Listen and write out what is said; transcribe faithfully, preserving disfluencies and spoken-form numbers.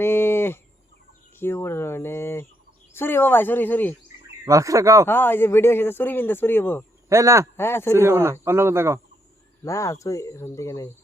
কি বলে নে, চুরি হবো ভাই, চুরি চুরি। ভালো করে কাও। হ্যাঁ, এই যে ভিডিও সেটা চুরি বিন্দে চুরি হবো। হে না। হ্যাঁ, চুরি চুরি হবো না, অন্য কথা কাও। না, চুরি শুনতে কেন?